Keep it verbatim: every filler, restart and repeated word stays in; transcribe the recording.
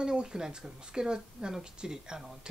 なに大きくないんですけども、スケールはあのきっちりあの。